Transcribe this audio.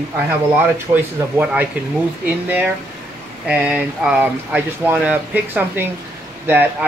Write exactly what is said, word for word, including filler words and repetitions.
I have a lot of choices of what I can move in there, and um, I just wanna pick something that I